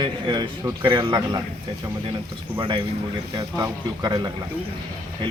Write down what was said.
शोध करायला लागला. त्याच्यामध्ये नंतर स्कुबा डायव्हिंग वगैरे त्याचा उपयोग करायला लागला.